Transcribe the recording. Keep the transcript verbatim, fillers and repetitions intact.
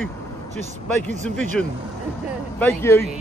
Just making some vision. Thank you.